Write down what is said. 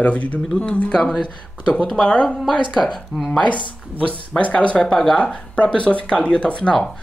Era um vídeo de um minuto, ficava nesse. Então, quanto maior, mais caro. Mais caro você vai pagar para a pessoa ficar ali até o final.